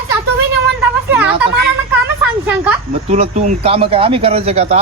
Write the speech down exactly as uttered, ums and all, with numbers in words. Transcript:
तुम्ही निवांत बसले, आता मला ना काम सांगशान का? मग तुला तू काम काय आम्ही करायचं का आता?